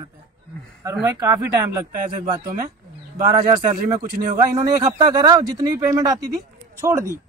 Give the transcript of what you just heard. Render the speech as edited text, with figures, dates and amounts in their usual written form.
अरुण भाई काफ़ी टाइम लगता है ऐसे बातों में। 12,000 सैलरी में कुछ नहीं होगा। इन्होंने एक हफ्ता करा, जितनी भी पेमेंट आती थी छोड़ दी।